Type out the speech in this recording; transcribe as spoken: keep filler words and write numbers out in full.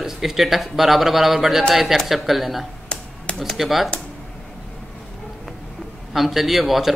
Status बराबर बराबर बढ़ जाता है, इसे एक्सेप्ट कर लेना। उसके बाद हम चलिए वॉचर।